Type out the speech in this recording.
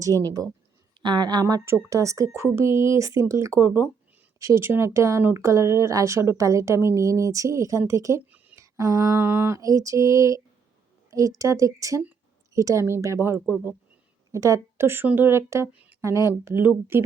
সাজিয়ে নেব। আর আমার চোখটা আজকে খুবই সিম্পল করব, সেই জন্য একটা নুড কালারের আইশ্যাডো প্যালেট আমি নিয়ে নিয়েছি। এখান থেকে এই যে এইটা দেখছেন, এটা আমি ব্যবহার করব। এটা এত সুন্দর একটা মানে লুক দিবে।